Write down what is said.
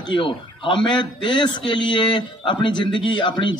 की हो। हमें देश के लिए अपनी जिंदगी, अपनी।